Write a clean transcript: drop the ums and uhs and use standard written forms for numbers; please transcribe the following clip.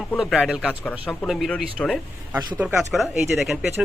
সম্পূর্ণ ব্রাইডাল কাজ করা, সম্পূর্ণ মিরর স্টোনের আর সুতোর কাজ করা। এই যে দেখেন পেছনে।